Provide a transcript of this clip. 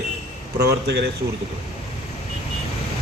പ്രവർത്തകരെ, സുഹൃത്തുക്കളെ.